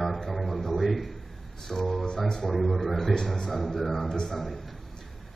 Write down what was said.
Are coming on the way. So thanks for your patience and understanding.